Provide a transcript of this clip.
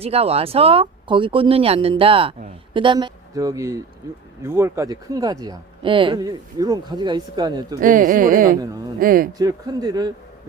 가지가 와서 거기 꽃눈이 앉는다. 예. 그다음에 저기 6월까지 큰 가지야. 예. 그럼 이런 가지가 있을 거 아니에요. 좀 예, 10월에 가면은 예. 제일 큰 데를.